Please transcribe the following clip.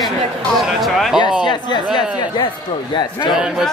Should I try? Yes, yes, yes, yes, yes, yes, bro, yes. Dren with